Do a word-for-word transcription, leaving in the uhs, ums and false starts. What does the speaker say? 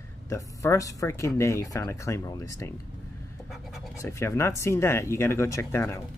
The first freaking day, found a claimer on this thing. So if you have not seen that, you gotta go check that out.